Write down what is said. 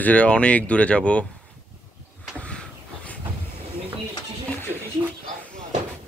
অনেক দূরে যাব।